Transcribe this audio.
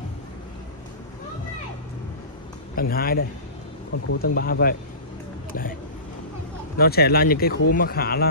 Tầng 2 đây, còn khu tầng 3 vậy. Đây. Nó sẽ là những cái khu mà khá là.